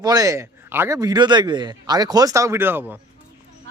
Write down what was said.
পরে, আগে ভিডিও দেখবে, আগে খোঁজ, তারপর ভিডিও দেখাবো।